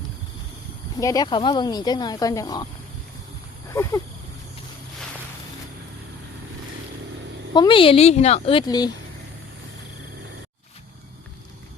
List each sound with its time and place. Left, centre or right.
0.9 s speech: centre
3.7 s a sound: centre
7.5 s a woman's voice: centre